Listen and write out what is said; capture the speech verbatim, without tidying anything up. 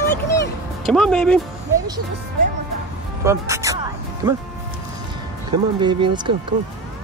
Come here. Come on, baby. Maybe she'll just swim with us. Come on. Come on. Come on, baby. Let's go. Come on.